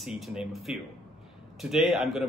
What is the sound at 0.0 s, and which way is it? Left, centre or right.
Speech, centre.